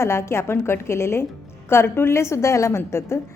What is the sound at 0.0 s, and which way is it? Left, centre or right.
A woman's voice, left.